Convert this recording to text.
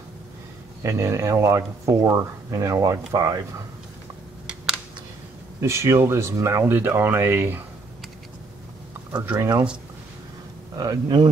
and then analog 4 and analog 5. This shield is mounted on a Arduino.